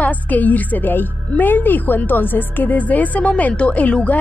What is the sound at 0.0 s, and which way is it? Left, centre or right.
Speech, left.